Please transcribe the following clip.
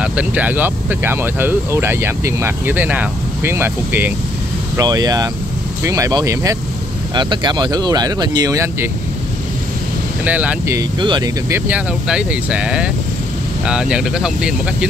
Tính trả góp tất cả mọi thứ, ưu đãi giảm tiền mặt như thế nào, khuyến mại phụ kiện, rồi khuyến mại bảo hiểm hết. Tất cả mọi thứ ưu đãi rất là nhiều nha anh chị. Cho nên là anh chị cứ gọi điện trực tiếp nhé, lúc đấy thì sẽ nhận được cái thông tin một cách chính.